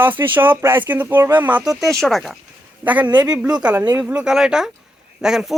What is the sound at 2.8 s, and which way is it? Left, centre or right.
Speech, centre.